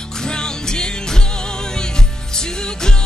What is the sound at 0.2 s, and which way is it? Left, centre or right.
Music, centre.